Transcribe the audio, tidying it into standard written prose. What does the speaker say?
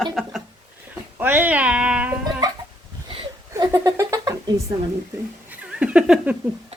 Hola! Ang inis naman ito eh.